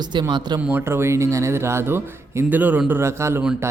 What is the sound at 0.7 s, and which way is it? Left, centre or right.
Speech, right.